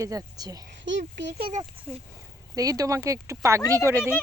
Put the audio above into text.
যাচ্ছে। পেকে যাচ্ছে। দেখি তোমাকে একটু পাগড়ি করে দিই।